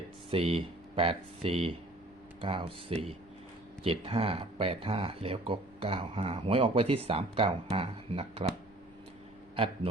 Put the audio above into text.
4 8 4 9 4 7 5 8 5 แล้วก็ 95 หวยออกไปที่ 395 นะครับ แอด